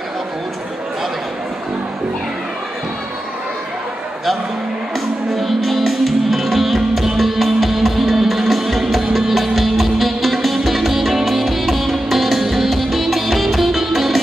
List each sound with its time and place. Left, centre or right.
5.3 s music: centre